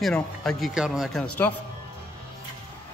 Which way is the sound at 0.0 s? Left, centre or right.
Centre.